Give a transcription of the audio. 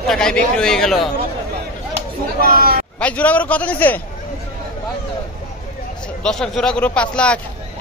টাকায় বিক্রি হয়ে গেল। ভাই জোড়া গরু কত নিছে? দর্শক জোড়া গরু 5 লাখ।